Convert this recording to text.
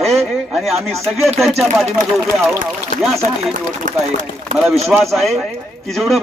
आहे आणि आम्ही सगळे त्यांच्या पाठीमागे उभे आहोत, यासाठी ही निवडणूक आहे. मला विश्वास आहे की जेवढं.